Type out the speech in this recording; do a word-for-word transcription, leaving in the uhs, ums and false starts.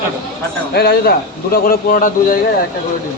এই রাজুদা, দুটো করে পরোটা দু জায়গায়, একটা করে ডিম।